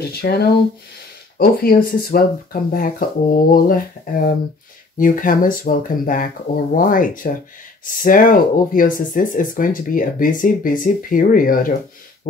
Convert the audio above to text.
The channel. Ophiuchus, welcome back all newcomers, welcome back. All right, so Ophiuchus, this is going to be a busy, busy period.